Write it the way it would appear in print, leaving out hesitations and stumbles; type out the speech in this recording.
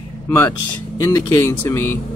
much indicating to me.